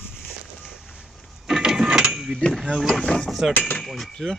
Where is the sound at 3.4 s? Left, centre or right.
Centre.